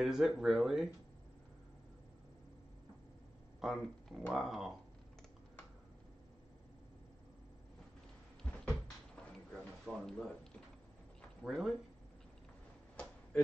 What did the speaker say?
Is it really? Wow. Let me grab my phone and look. Really?